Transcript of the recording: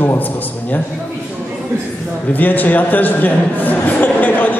Łącko słynie? Wy wiecie, ja też wiem. Niech oni